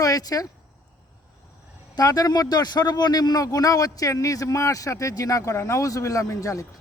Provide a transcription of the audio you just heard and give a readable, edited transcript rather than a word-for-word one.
রয়েছে, তাদের মধ্যে সর্বনিম্ন গুনাহ হচ্ছে নিজ মার সাথে জিনা করা। নাউজুবিল্লাহ মিন জালিক।